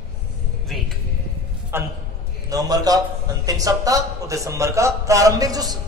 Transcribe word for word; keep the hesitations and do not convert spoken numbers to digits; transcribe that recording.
Week. नवंबर का अंतिम सप्ताह और दिसंबर का प्रारंभिक जो।